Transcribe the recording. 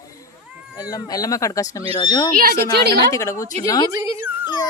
ఎల్లమ్మ కాడికి వచ్చినాం ఈరోజు. సో మేము అందరం అయితే ఇక్కడ కూర్చున్నాం.